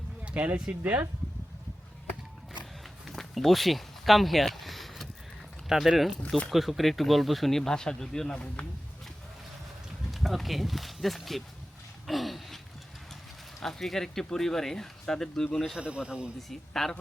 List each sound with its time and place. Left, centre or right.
0.2 s speech: right
3.1 s a sound: centre
5.6 s speech: centre
10.1 s speech: centre
12.0 s a sound: centre
13.6 s speech: centre
15.8 s a man's voice: centre
16.5 s speech: centre